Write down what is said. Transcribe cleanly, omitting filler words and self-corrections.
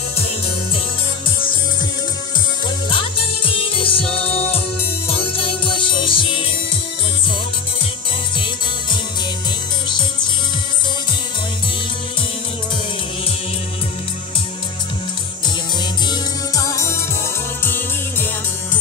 会有怎样的心情？我拉着你的手，放在我手心，我错误的感觉到今夜没有深情，所以我以为你会明白我的良苦。